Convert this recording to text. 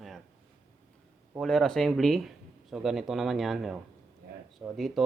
Ayan. Puller assembly. So ganito naman yan. Oh. So dito.